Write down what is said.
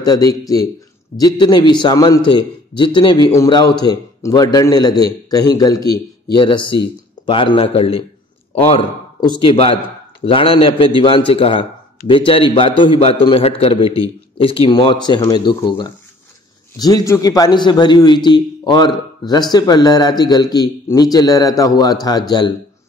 देखते जितने भी सामंत थे, जितने भी उमराव थे, वह डरने लगे कहीं गलकी यह रस्सी पार ना कर ले। और उसके बाद राणा ने अपने दीवान से कहा, बेचारी बातों ही बातों में हट कर बैठी, इसकी मौत से हमें दुख होगा। झील चूंकि पानी से भरी हुई थी और रस्से पर लहराती गलकी, नीचे लहराता हुआ था जल।